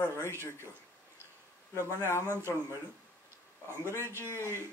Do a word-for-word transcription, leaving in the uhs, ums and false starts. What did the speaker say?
રહી ચૂક્યો, એટલે મને આમંત્રણ મળ્યું. અંગ્રેજી.